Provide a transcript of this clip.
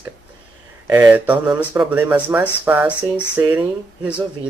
Tornando os problemas mais fáceis serem resolvidos.